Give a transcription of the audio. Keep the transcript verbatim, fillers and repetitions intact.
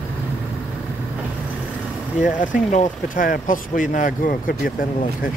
Yeah, I think North Pattaya, possibly Naklua, could be a better location.